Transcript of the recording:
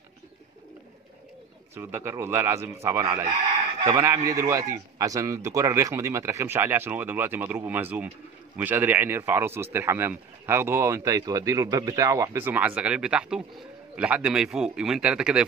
شوف الذكر والله العظيم صعبان عليا. طب أنا اعمل إيه دلوقتي عشان الديكوره الرخمه دي ما ترخمش عليه، عشان هو دلوقتي مضروب ومهزوم ومش قادر يا عيني يرفع راسه وسط الحمام. هاخده هو وانتايته، هديله الباب بتاعه واحبسه مع الزغاليل بتاعته لحد ما يفوق يومين ثلاثة كده.